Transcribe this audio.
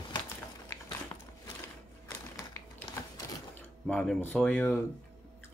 まあでもそういう。